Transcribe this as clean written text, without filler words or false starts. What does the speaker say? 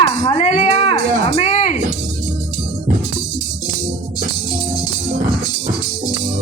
హల్లెలూయా. ఆమేన్.